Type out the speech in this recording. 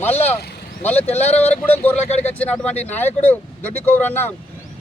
మళ్ళా తెల్లారే వరకు కూడా గొర్రెల కాడికి వచ్చినటువంటి నాయకుడు దొడ్డి కొమురన్న.